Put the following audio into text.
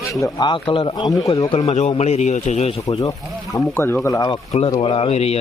એટલે આ કલર અમુક જ વકલમાં જોવા મળી રહ્યો છે. જોઈ શકો છો, અમુક જ વકલ આવા કલરવાળા આવી રહ્યા.